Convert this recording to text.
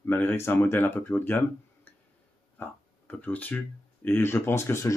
Malgré que c'est un modèle un peu plus haut de gamme, enfin, un peu plus au-dessus. Et je pense que ce